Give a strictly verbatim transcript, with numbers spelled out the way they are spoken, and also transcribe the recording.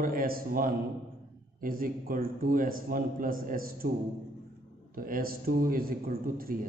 S one is equal to S one plus S two, तो S two is equal to three.